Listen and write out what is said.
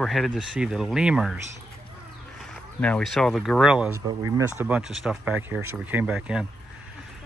We're headed to see the lemurs. Now we saw the gorillas, but we missed a bunch of stuff back here, so we came back in.